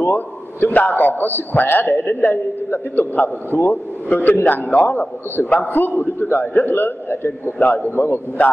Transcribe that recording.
Chúa. Chúng ta còn có sức khỏe để đến đây chúng ta tiếp tục thờ phượng Chúa. Tôi tin rằng đó là một cái sự ban phước của Đức Chúa Trời rất lớn ở trên cuộc đời của mỗi một chúng ta.